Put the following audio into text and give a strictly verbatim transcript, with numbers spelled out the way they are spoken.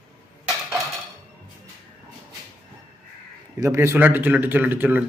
இது அப்படியே சுழட்டி சுழட்டி சுழட்டி சுழட்டி.